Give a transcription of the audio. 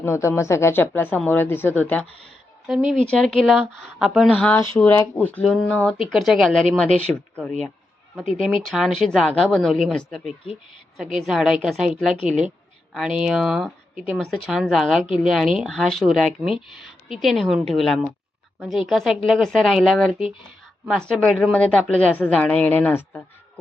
नव्हतं, मग सगळ्या चपला समोरच दिसत होत्या. तर मी विचार केला, आपण हा शू रॅक उचलून तिकडच्या गॅलरीमध्ये शिफ्ट करूया. मग तिथे मी छान अशी जागा बनवली मस्तपैकी, सगळे झाडं एका साईडला केले आणि तिथे मस्त छान जागा केली आणि हा शू रॅक मी तिथे नेऊन ठेवला. मग म्हणजे एका साईडला कसं राहिल्यावरती मास्टर बेडरूममध्ये तर आपलं जास्त जाणं येणं नसतं.